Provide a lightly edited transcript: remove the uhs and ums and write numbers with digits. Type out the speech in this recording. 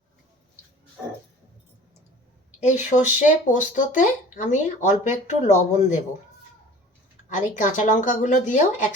এই সর্ষে পোস্ততে আমি অল্প একটু লবণ দেব, আর এই কাঁচা লঙ্কাগুলো দিয়েও এক।